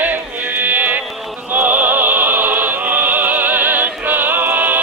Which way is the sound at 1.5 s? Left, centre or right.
Right.